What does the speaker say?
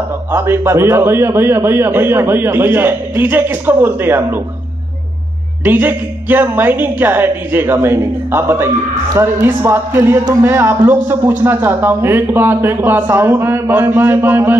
आप एक बात भैया भैया भैया भैया भैया भैया भैया, डीजे किसको बोलते हैं हम लोग? डीजे क्या मायनिंग क्या है? डीजे का मायनिंग आप बताइए। सर इस बात के लिए तो मैं आप लोग से पूछना चाहता हूँ। एक बात मैं।